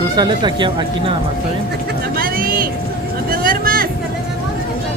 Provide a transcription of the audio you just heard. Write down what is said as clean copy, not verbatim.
Tú sales aquí nada más, ¿está bien? Amadi, no te duermas.